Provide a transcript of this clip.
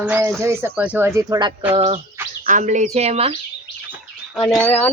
તમે જોઈ શકો છો, હજી થોડાક આંબલી છે એમાં. અને હવે.